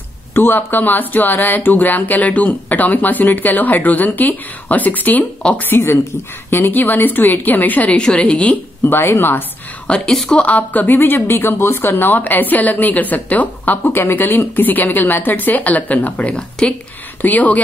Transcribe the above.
2 आपका मास जो आ रहा है, 2 ग्राम कह लो, 2 atomic mass unit कह लो हाइड्रोजन की, और 16 ऑक्सीजन की, यानी कि 1:8 की हमेशा रेशियो रहेगी बाय मास। और इसको आप कभी भी जब डिकम्पोज करना हो आप ऐसे अलग नहीं कर सकते हो, आपको केमिकली किसी केमिकल मेथड से अलग करना पड़ेगा, ठीक। तो ये हो गया।